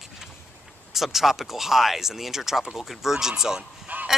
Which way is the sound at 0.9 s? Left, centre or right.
Centre.